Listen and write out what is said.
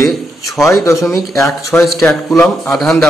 6.16 স্ট্যাটকুলাম আধান দেওয়া।